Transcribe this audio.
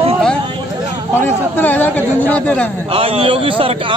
और ये 17,000 का झुंझुना दे रहे हैं। हाँ, योगी सरकार।